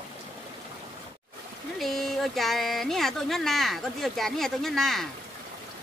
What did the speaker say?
Nyob li ua cas neb has tuaj nyob na, koj txiv, ua cas neb has tuaj nyob na?